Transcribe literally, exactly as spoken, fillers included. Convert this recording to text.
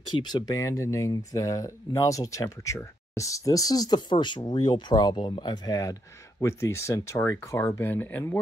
Keeps abandoning the nozzle temperature. This, this is the first real problem I've had with the Centauri Carbon, and we're